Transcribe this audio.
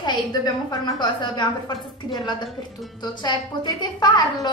Ok, dobbiamo fare una cosa, dobbiamo per forza scriverla dappertutto. Cioè, potete farlo.